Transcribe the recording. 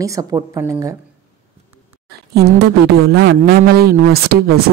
Support பண்ணுங்கள். இந்த வீடியோவில் அண்ணாமலை யூனிவர்சிட்டி வெர்சஸ்.